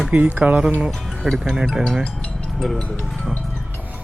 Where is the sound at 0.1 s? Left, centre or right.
Right.